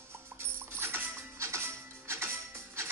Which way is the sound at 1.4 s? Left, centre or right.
Right.